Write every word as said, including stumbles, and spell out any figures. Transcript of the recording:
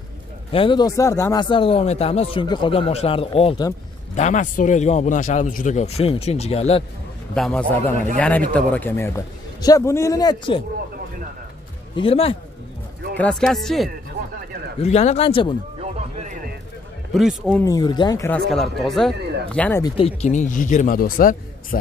Endi do'stlar, Damaslarda davom etamiz, chunki qolgan mashinalarni oldim. Damas so'raydigan obunachilarimiz juda ko'p. Shuning uchun jigarlar, Damaslardan mana yana bitta bor ekan bu yerda. Sha, buni yili nechi? Yigirma. Kraskasichi? Yurgani qancha buni? Bir yuz o'n ming yurgan, kraskalar toza. Yana bitta ikki ming yigirma do'stlar.